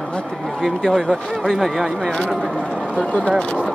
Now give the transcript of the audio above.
見てほれほれ、今やらな。